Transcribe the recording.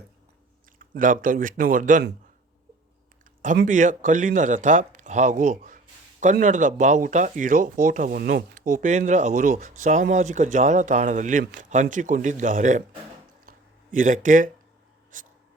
Doctor Vishnuvardhan ಹಂಪಿಯ ಕಲ್ಲಿನ ರಥ ಹಾಗೂ ಕನ್ನಡದ ಬಾವುಟ ಇರೋ ಫೋಟೋವನ್ನು ಉಪೇಂದ್ರ ಅವರು ಸಾಮಾಜಿಕ ಜಾಲತಾಣದಲ್ಲಿ ಹಂಚಿಕೊಂಡಿದ್ದಾರೆ. ಇದಕ್ಕೆ.